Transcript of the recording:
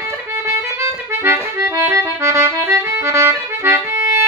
(no speech)